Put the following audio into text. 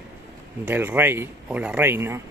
del rey o la reina.